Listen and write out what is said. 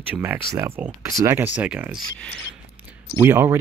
to max level. Because like I said, guys, we already